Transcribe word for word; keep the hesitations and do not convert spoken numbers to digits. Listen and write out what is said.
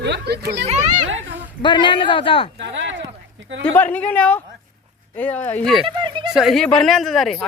बरण्यानं जाऊ जावा. ती बरणी घेऊन या हो. ए, हे स- ही बरणी आणजा जा रे.